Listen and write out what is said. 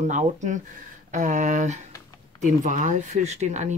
Astronauten, den Walfisch, den